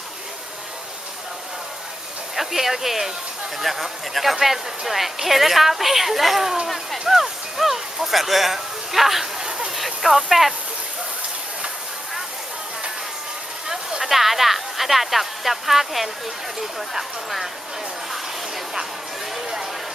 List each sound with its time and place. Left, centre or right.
2.3 s speech: centre
9.4 s a sound: right
9.7 s speech: centre
14.0 s speech: centre